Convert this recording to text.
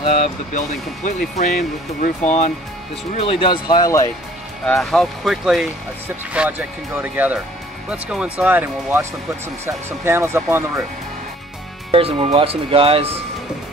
Have the building completely framed with the roof on. This really does highlight how quickly a SIPS project can go together. Let's go inside and we'll watch them put some panels up on the roof. And we're watching the guys.